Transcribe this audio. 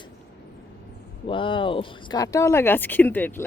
Wow, কাঁটাওয়ালা গাছ কিন্তু এটা।